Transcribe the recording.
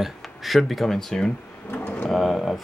Should be coming soon. I've